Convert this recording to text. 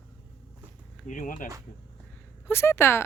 You didn't want that. Who said that?